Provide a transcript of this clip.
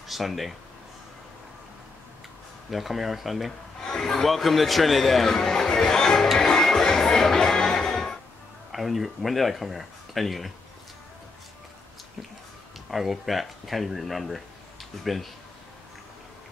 Sunday. Did I come here on Sunday? Welcome to Trinidad. I don't even, when did I come here? Anyway, I look back, I can't even remember. It's been